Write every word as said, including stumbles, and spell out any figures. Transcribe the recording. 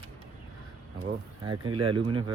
അപ്പോൾ ആർക്കെങ്കിലും അലൂമിനിയം.